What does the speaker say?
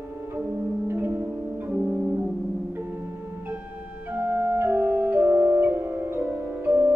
(no speech)